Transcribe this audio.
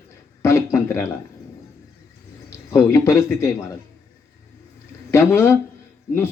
पालकमंत्र्याला. हो, ही परिस्थिती आहे महाराज. त्यामुळं.